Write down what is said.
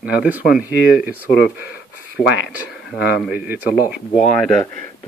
Now this one here is sort of flat. It's a lot wider.